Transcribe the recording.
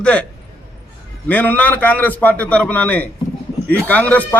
నేనున్నాను కాంగ్రెస్ పార్టీ తరపునని ఈ కాంగ్రెస్.